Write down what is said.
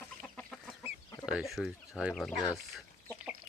Ay şu hayvancağız.